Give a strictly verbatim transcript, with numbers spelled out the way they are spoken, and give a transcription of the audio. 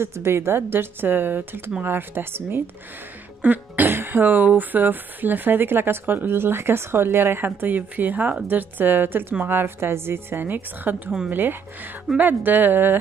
ست بيضات، درت ثلاث مغارف تاع سميد، وفي في هذيك la casserole la casserole اللي رايحة نطيب فيها درت ثلاث مغارف تاع الزيت ثاني، سخنتهم مليح. من بعد.